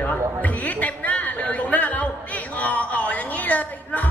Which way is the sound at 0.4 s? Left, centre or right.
Left.